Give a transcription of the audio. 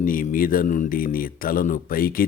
నీ మీద నుండి నీ తలను పైకి.